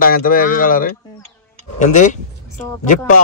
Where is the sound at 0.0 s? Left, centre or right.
Left.